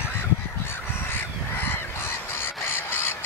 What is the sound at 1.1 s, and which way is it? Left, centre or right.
Crow, left.